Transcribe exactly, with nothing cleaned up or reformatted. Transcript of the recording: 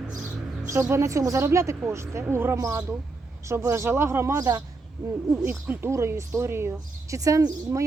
Щоб на цьому заробляти кошти у громаду, щоб жила громада м, ну, і культурою, історією. Чи це моя